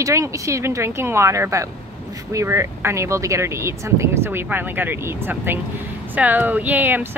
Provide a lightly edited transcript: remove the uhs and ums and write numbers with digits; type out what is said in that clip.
She's been drinking water, but we were unable to get her to eat something, so we finally got her to eat something. So yay, I'm so